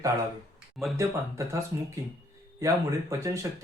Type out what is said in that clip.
टाळावे. मद्यपान तथा स्मोकिंग यामुळे पचनशक्ती.